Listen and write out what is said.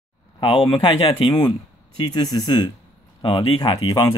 好，我们看一下题目7之14哦，李卡提方程。